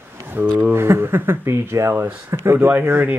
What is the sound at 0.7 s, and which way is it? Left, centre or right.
Speech, right.